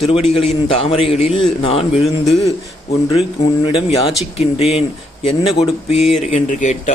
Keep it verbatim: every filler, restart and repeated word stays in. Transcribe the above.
திருவடிகளின் தாமரைகளில் நான் விழுந்து ஒன்று உன்னிடம் யாச்சிக்கின்றேன், என்ன கொடுப்பீர் என்று கேட்டார்.